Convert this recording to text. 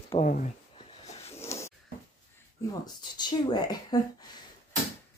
Boy. He wants to chew it.